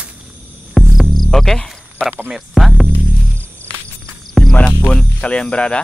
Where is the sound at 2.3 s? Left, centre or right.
Centre.